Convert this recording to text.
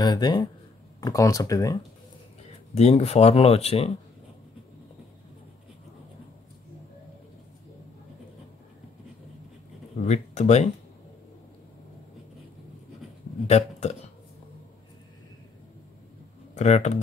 అనేది ఇప్పుడు కాన్సెప్ట్ ఇది. దీనికి ఫార్ములా వచ్చి width by depth greater.